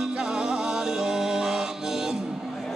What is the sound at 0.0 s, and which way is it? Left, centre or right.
Music, centre.